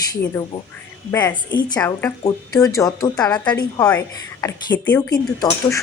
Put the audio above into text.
বসিয়ে দেবো। ব্যাস, এই চাউটা করতেও যত তাড়াতাড়ি হয় আর খেতেও কিন্তু তত।